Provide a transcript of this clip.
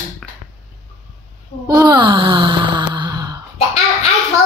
Wow. I told.